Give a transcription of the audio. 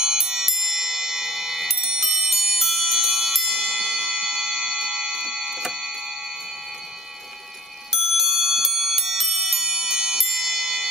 (no speech)